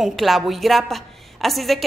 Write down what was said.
Con clavo y grapa. Así es de que